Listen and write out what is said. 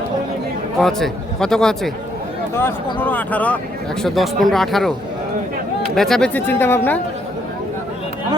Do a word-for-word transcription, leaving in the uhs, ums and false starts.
কছে কত কছে? দশ পনেরো আঠারো। একশো দশ পনেরো আঠারো। বেচা বেচি চিন্তা ভাবনা?